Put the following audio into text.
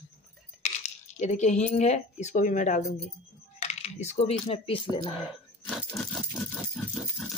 ये देखिए हींग है, इसको भी मैं डाल दूँगी। इसको भी इसमें पीस लेना है।